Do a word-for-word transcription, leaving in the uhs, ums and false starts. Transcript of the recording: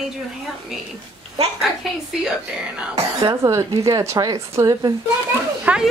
Need you to help me. I can't see up there and I want. That's what you got tracks slipping. How you?